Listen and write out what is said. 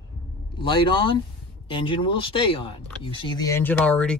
Light on, engine will stay on. You see the engine already